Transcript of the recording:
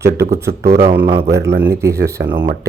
చెట్టుకు చుట్టూరా ఉన్న వైర్లన్నీ తీసేసాను. మట్టి.